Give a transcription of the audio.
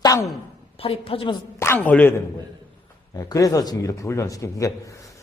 땅! 팔이 펴지면서 땅 걸려야 되는 거예요. 예, 그래서 지금 이렇게 훈련을 시키는. 그러니까.